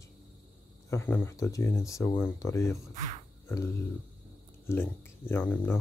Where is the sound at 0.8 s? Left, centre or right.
Centre.